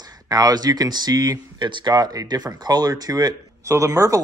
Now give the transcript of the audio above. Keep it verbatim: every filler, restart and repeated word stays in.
Now, as you can see, it's got a different color to it. So the Merva